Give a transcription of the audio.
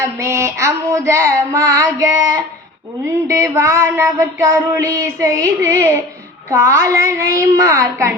மே அமுதமாக உண்டு வானவர் கருளி செய்து காலனை மார்கண்.